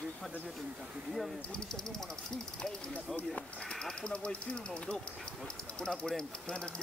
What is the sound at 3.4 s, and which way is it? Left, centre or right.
Speech, centre.